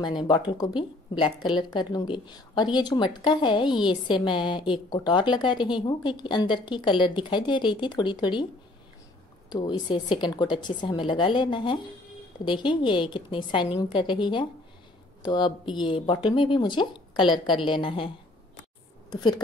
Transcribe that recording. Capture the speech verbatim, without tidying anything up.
मैंने बॉटल को भी ब्लैक कलर कर लूँगी। और ये जो मटका है ये इसे मैं एक कोट और लगा रही हूँ क्योंकि अंदर की कलर दिखाई दे रही थी थोड़ी थोड़ी, तो इसे सेकंड कोट अच्छे से हमें लगा लेना है। तो देखिए ये कितनी शाइनिंग कर रही है। तो अब ये बॉटल में भी मुझे कलर कर लेना है। तो फिर।